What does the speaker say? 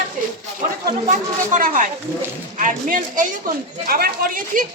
ওটা ছোট পাঁচ করা হয়। আর মেন এই দেখুন আবার করিয়েছি।